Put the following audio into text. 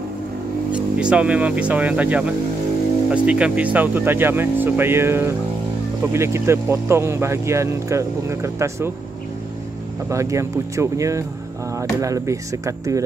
Pisau memang pisau yang tajam. Pastikan pisau tu tajam supaya apabila kita potong bahagian bunga kertas tu, bahagian pucuknya adalah lebih sekata.